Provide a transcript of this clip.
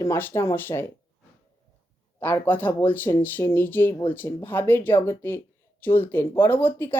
মাস্টারমশাই তার কথা বলছেন, সে নিজেই বলছেন, ভাবের জগতে চলতেন। পরবর্তীকালে।